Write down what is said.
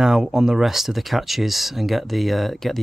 Now on the rest of the catches and get the